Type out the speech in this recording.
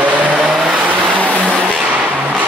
(no speech)